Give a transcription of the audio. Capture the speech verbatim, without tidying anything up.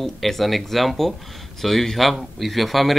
As an example. So if you have, if your family